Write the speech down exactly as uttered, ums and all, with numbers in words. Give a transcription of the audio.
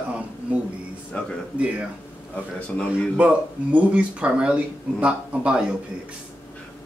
Um, movies. Okay. Yeah. Okay, so no music. But movies primarily, Mm-hmm. bi- biopics.